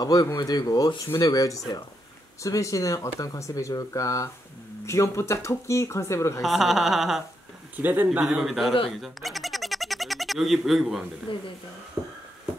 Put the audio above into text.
마법의 봉을 들고 주문을 외워주세요. 수빈 씨는 어떤 컨셉이 좋을까? 귀염뽀짝 토끼 컨셉으로 가겠습니다. 기대된다. 비비디바비 나라똥이죠? 여기 보고 하면 되네. 네네네.